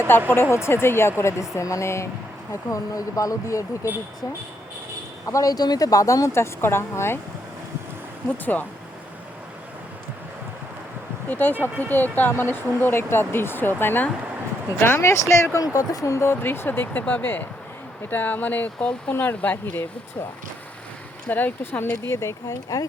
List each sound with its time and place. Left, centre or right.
0.3 s speech: left
2.5 s speech: left
5.2 s a woman's voice: left
8.5 s speech: left
11.3 s speech: left
15.0 s speech: left
15.5 s speech: left
19.1 s speech: left
21.2 s speech: left
22.0 s speech: left